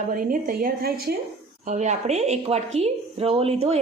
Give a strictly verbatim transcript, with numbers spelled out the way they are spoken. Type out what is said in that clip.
બનીને તૈયાર થાય છે. હવે આપણે એક વાટકી રવો લીધો.